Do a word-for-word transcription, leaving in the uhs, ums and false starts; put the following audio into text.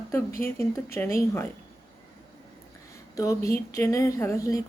ভিড় কিন্তু ট্রেনেই হয়। তো ভিড় ট্রেনে ঠেলাঠেলি।